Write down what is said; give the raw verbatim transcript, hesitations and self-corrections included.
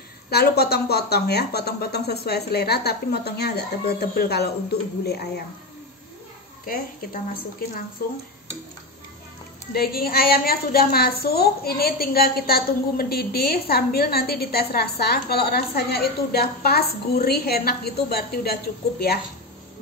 Lalu potong-potong ya, potong-potong sesuai selera, tapi motongnya agak tebel-tebel kalau untuk gulai ayam. Oke, kita masukin langsung. Daging ayamnya sudah masuk, ini tinggal kita tunggu mendidih sambil nanti dites rasa. Kalau rasanya itu udah pas, gurih, enak gitu, berarti udah cukup ya.